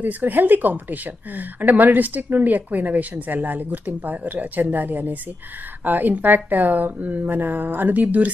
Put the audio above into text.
తీసుకుని healthy competition, అంటే మన డిస్ట్రిక్ట్ నుండి ఎక్కువ ఇన్నోవేషన్స్ వెళ్ళాలి, గుర్తింపు చెందాలి అనేసి. ఇన్ఫ్యాక్ట్ మన అనుదీప్ దూరి.